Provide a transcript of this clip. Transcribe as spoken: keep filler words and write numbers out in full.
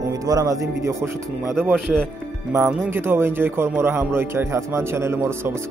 امیدوارم از این ویدیو خوشتون اومده باشه. ممنون که تا به اینجای کار ما رو همراهی کردید. حتما channel ما رو subscribe.